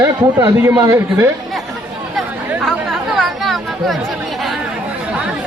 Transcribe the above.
கூட்டம் அதிகமாக இருக்குது.